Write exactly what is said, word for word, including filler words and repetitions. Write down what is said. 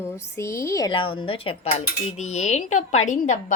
చూసి ఎలా ఉందో చెప్పాలి. ఇది ఏంటో పడిందబ్బా.